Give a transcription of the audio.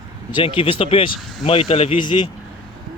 Dzięki, wystąpiłeś w mojej telewizji.